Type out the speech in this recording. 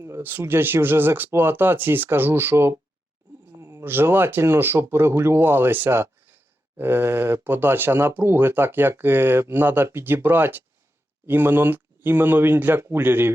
Судячи вже з експлуатації, скажу, що желательно, щоб регулювалася подача напруги, так як треба підібрати, именно він для кулерів.